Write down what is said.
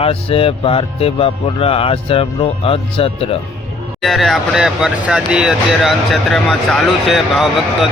આ છે ભારતી બાપુના આશ્રમનું અન્નછત્ર. અત્યારે આપણે પ્રસાદી અત્યારે અન્નક્ષેત્રમાં ચાલુ છે. ભાવભક્તો.